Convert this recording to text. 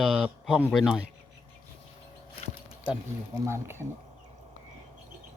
จะพองไปหน่อย ตันอยู่ประมาณแค่นี้